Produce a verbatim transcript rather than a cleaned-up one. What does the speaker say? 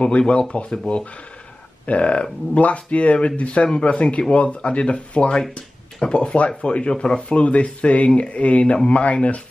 Probably well possible. Uh, last year in December, I think it was, I did a flight. I put a flight footage up and I flew this thing in minus